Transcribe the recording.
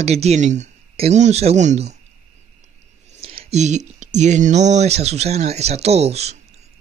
Que tienen en un segundo. Y no es a Susana, es a todos.